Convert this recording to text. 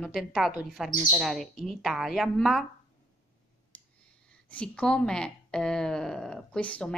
Tentato di farmi operare in Italia, ma siccome questo